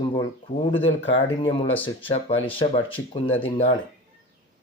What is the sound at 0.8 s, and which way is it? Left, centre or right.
Speech, left.